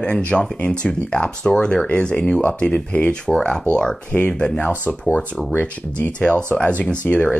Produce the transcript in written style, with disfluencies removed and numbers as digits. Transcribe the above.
And jump into the App Store. There is a new updated page for Apple Arcade that now supports rich detail. So as you can see, there